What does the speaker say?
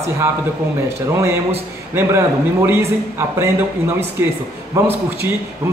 Rápida com o mestre Heron Lemos. Lembrando, memorizem, aprendam e não esqueçam. Vamos curtir, vamos.